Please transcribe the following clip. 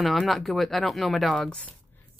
know. I'm not good with, I don't know my dogs.